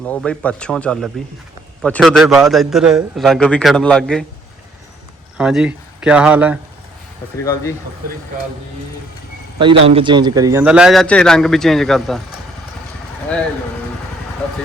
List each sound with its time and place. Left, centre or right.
0.0 s a man's voice: centre
5.4 s speech: centre
7.4 s speech: centre
9.8 s a man's voice: centre